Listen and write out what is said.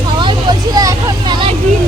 সবাই বলছিল এখন মেলায় ভিড়।